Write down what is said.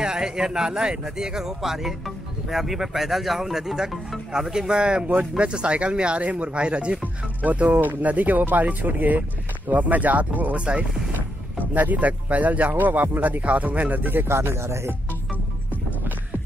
ये नाला है, नदी अगर वो पार है तो मैं अभी मैं पैदल जाऊँ नदी तक। अब कि मैं तो साइकिल में आ रहे हैं मोर भाई राजीव, वो तो नदी के वो पार ही छूट गए। तो अब मैं जाता हूँ वो साइड नदी तक पैदल जाऊँ। अब आप मला दिखाता हूँ मैं नदी के का नज़ारा है।